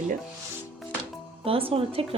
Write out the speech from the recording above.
Daha sonra tekrar